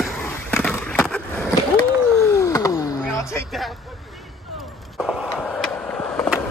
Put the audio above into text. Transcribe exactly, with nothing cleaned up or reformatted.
Ooh. I'll take that.